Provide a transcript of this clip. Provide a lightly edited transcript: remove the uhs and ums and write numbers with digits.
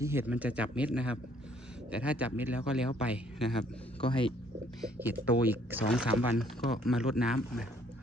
ที่เห็ดมันจะจับเม็ดนะครับ แต่ถ้าจับเม็ดแล้วก็แล้วไปนะครับ ก็ให้ เห็ดโตอีก2-3 วันก็มารดน้ำนะ